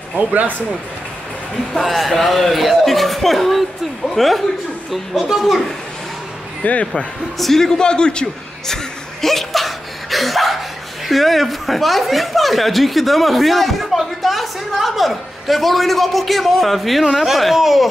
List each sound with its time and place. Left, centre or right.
0.2 s speech: right
1.8 s speech: centre
6.6 s speech: left
7.3 s a man's voice: centre; by 8.3 s left
9.2 s a sound: centre
11.1 s speech: centre